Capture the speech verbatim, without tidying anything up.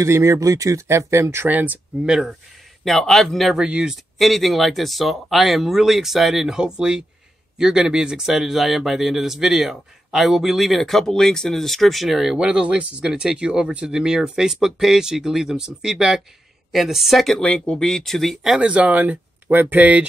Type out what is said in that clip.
The Ameer Bluetooth F M transmitter. Now, I've never used anything like this, so I am really excited, and hopefully you're gonna be as excited as I am by the end of this video. I will be leaving a couple links in the description area. One of those links is gonna take you over to the Ameer Facebook page, so you can leave them some feedback. And the second link will be to the Amazon webpage.